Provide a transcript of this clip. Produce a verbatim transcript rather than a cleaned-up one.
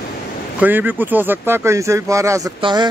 कहीं भी कुछ हो सकता है, कहीं से भी फायर आ सकता है।